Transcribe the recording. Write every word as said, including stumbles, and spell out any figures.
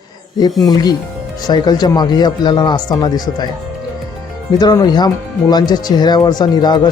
एक मुलगी सायकलच्या मागेही आपल्याला नाचताना दिसत आहे. मित्रांनो, ह्या मुलांच्या चेहऱ्यावरचा निरागस.